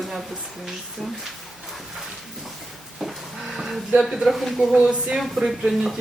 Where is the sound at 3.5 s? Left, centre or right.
Centre.